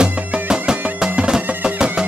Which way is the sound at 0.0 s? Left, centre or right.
Centre.